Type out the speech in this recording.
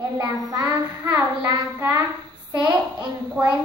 En la franja blanca se encuentra.